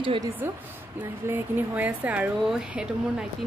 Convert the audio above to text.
থৈ দিছোঁ। সেইফালে সেইখিনি হৈ আছে। আৰু এইটো মোৰ নাইটি।